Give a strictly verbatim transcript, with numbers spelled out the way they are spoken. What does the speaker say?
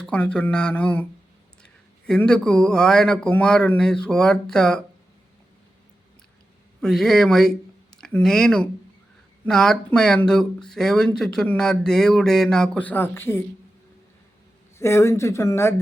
చేసుకొనుచున్నాను. ఇందుకు ఆయన కుమారుని సువార్త విషయమై నేను నా ఆత్మయందు సేవించుచున్న దేవుడే నాకు సాక్షి. సేవించుచున్న.